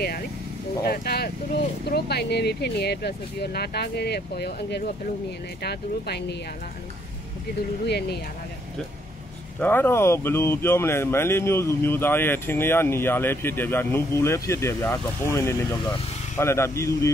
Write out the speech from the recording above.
တာလေဟိုဒါသူတို့ပိုင်နေပြီဖြစ်နေတဲ့အတွက်ဆိုပြီးတော့လာတားခဲ့တဲ့အပေါ်ရောအန်ကယ်တို့ကဘယ်လိုမြင်လဲဒါသူတို့ပိုင်နေရလားအဲ့လိုပြည်သူလူထုရဲ့နေရလားဗျ။ ဒါကတော့ဘယ်လိုပြောမလဲမန္တလေးမြို့သူမြို့သားရဲ့ထင်ကြရနေရလဲဖြစ်တယ်ဗျာနူကူလည်းဖြစ်တယ်ဗျာဆိုပုံဝင်နေနေပြောပြောဟာလေဒါပြည်သူတွေ။